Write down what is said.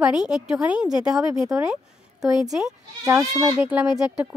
বাড়ি, একটুখানি যেতে হবে ভেতরে। তো এই যে যাওয়ার সময় দেখলাম এই যে একটা।